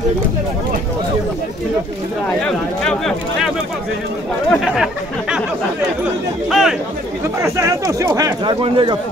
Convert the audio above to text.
É o meu problema. Ai, eu tô seu resto. Água nega.